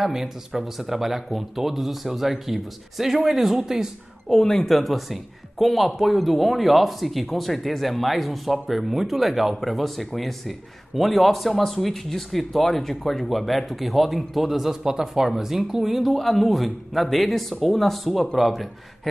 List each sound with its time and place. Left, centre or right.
0.0 s speech: centre
4.4 s speech: centre
4.6 s speech: centre